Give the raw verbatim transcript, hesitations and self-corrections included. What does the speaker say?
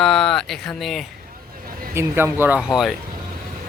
এখানে ইনকাম করা হয়।